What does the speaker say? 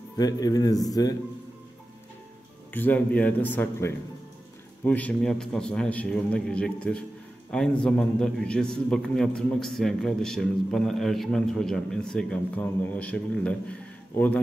Ve evinizde güzel bir yerde saklayın. Bu işlemi yaptıktan sonra her şey yoluna girecektir. Aynı zamanda ücretsiz bakım yaptırmak isteyen kardeşlerimiz bana Ercüment Hocam Instagram kanalına ulaşabilirler. Oradan